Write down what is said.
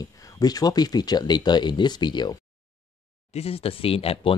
which will be featured later in this video. This is the scene at Bon